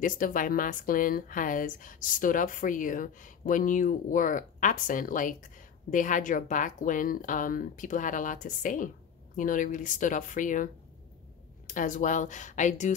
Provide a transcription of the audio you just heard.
This divine masculine has stood up for you when you were absent. Like, they had your back when people had a lot to say. You know, they really stood up for you as well. I do.